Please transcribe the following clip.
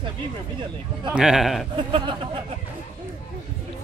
Immediately.